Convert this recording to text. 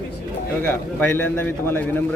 हे बघा, पहिल्यांदा मी तुम्हाला विनम्र.